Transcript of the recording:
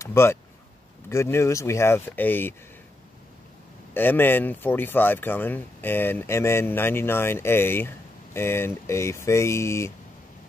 But good news, we have a MN45 coming, and MN99A, and a Fei.